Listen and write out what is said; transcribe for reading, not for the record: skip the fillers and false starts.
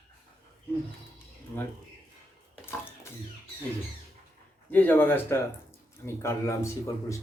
আমার এই যে জবা গাছটা আমি কাটলাম, শিকড় পরিষ্কার।